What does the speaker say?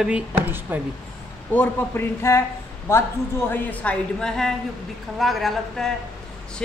भी और इस पर भी और पर प्रिंट है। बाजू जो है ये साइड में है, ये दिखण लाग रहा लगता है।